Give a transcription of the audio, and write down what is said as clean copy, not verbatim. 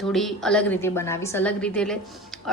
થોડી અલગ રીતે બનાવીશ. અલગ રીતે એટલે.